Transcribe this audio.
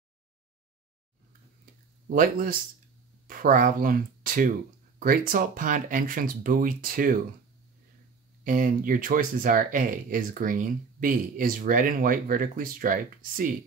Lightlist problem 2. Great Salt Pond entrance buoy 2. And your choices are A, is green, B, is red and white vertically striped, C,